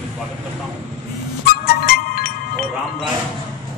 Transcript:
स्वागत करता हूं। और राम राय।